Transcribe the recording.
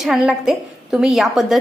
छान लागते. तुम्ही या पद्धतीने.